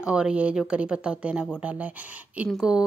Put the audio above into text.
और ये जो करी पत्ता होता है ना वो डाला है। इनको।